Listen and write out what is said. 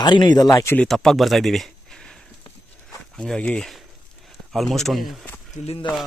ದಾರಿನೂ ಇದೆಲ್ಲ ಆ್ಯಕ್ಚುಲಿ ತಪ್ಪಾಗಿ ಬರ್ತಾ ಇದ್ದೀವಿ. ಹಾಗಾಗಿ ಆಲ್ಮೋಸ್ಟ್ ಒಂದು ಇಲ್ಲಿಂದ.